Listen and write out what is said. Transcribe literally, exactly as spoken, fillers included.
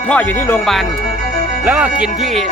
พ่ออยู่ที่โรงพยาบาล แล้วก็กินที่